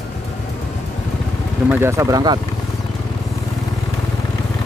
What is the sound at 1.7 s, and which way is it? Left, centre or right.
Speech, centre.